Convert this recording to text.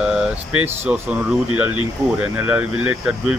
Spesso sono dovuti dall'incuria. Nella villetta 2